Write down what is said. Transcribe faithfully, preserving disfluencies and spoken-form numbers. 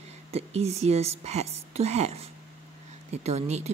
The easiest pets to have. They don't need to.